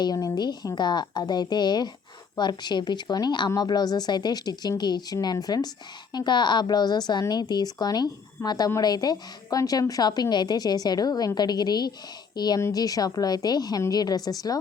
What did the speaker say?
అయి ఉన్నింది. ఇంకా అదైతే వర్క్ చేయించుకొని అమ్మ బ్లౌజెస్ అయితే స్టిచ్చింగ్కి ఇచ్చిన్నాను ఫ్రెండ్స్. ఇంకా ఆ బ్లౌజెస్ అన్నీ తీసుకొని మా తమ్ముడైతే కొంచెం షాపింగ్ అయితే చేశాడు వెంకటగిరి ఈ ఎంజీ షాప్లో అయితే, ఎంజీ డ్రెస్సెస్లో.